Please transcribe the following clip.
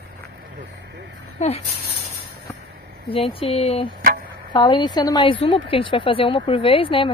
A gente fala iniciando mais uma, porque a gente vai fazer uma por vez, né?